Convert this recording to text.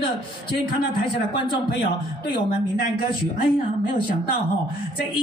今天看到台下的观众朋友对我们闽南歌曲，哎呀，没有想到哈，在。